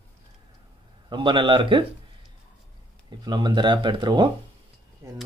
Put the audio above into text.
ரொம்ப நல்லா இருக்குது. இப்போ நம்ம இந்த ரேப் எடுத்துருவோம்.